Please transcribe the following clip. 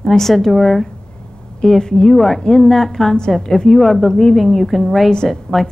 And I said to her, if you are in that concept, if you are believing you can raise it like